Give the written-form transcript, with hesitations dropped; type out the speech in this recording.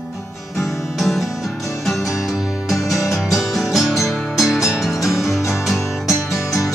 (no speech)